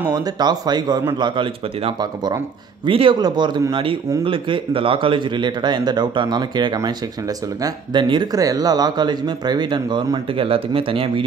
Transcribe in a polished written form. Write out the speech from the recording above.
நம்ம வந்து top 5 government லா college பற்றி தான் பார்க்க போகிறோம். வீடியோக்குள்ளே போகிறதுக்கு முன்னாடி உங்களுக்கு இந்த லா காலேஜ் ரிலேட்டடாக எந்த டவுட்டாக இருந்தாலும் கீழே கமெண்ட் செக்ஷனில் சொல்லுங்கள். தென் இருக்கிற எல்லா லா காலேஜுமே ப்ரைவேட் அண்ட் கவர்மெண்ட்டுக்கு எல்லாத்துக்குமே தனியாக வீடியோ.